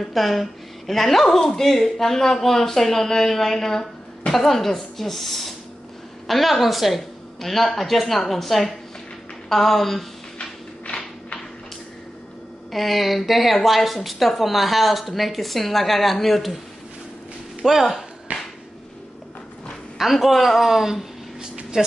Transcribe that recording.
Everything. And I know who did it. I'm not going to say no name right now, because I'm not going to say. I'm just not going to say. And they had wiped some stuff on my house to make it seem like I got mildew. Well, I'm going to just